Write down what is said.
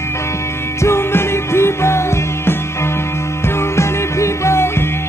Too many people, too many people.